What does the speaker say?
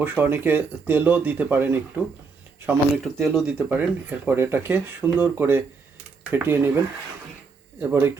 অবশ্য অনেকে তেলও দিতে পারেন, একটু সামান্য একটু তেলও দিতে পারেন। এরপর এটাকে সুন্দর করে ফেটিয়ে নেবেন। এরপর একটু।